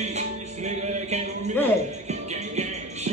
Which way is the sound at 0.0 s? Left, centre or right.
Right.